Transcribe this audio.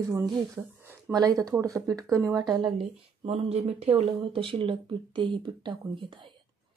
भिजवून घ्यायचं. मला इथं थोडंसं पीठ कमी वाटायला लागले म्हणून जे मी ठेवलं होतं शिल्लक पीठ तेही पीठ टाकून घेत आहे.